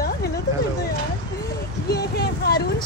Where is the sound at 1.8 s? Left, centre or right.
Left.